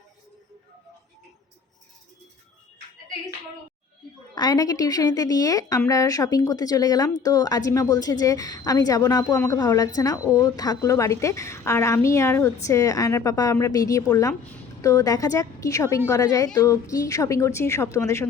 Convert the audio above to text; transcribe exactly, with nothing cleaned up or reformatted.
আয়নাকে টিউশনিতে দিয়ে আমরা শপিং করতে চলে গেলাম। তো আজিমা বলছে যে আমি যাব না আপু, আমাকে ভালো লাগছে না, ও থাকলো বাড়িতে। আর আমি আর হচ্ছে আয়নার পাপা আমরা বেরিয়ে পড়লাম। তো দেখা যাক কি শপিং করা যায়। তো কি শপিং করছি সব তোমাদের সঙ্গে।